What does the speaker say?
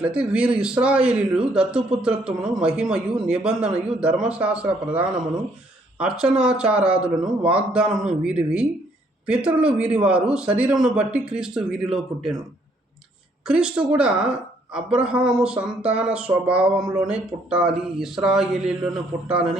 వీరు ఇశ్రాయేలీయులు దత్తుపుత్రత్వమును, మహిమయు, నిబంధనయు, ధర్మశాస్త్ర ప్రదానమును, అర్చనాచారాదులను, వాగ్దానమును వీరివి. పితరులు వీరివారు, శరీరమును బట్టి క్రీస్తు వీరిలో పుట్టెను. క్రీస్తు కూడా అబ్రహాము సంతాన స్వభావంలోనే పుట్టాలి, ఇశ్రాయేలీలోనే పుట్టాలని.